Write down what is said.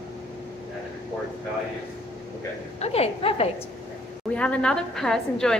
And it reports values. Okay. Okay, perfect. We have another person joining.